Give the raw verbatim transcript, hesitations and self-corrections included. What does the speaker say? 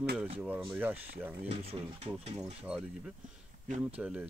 Lira civarında yaş, yani yeni soyulmuş, kurutulmamış hali gibi yirmi T L.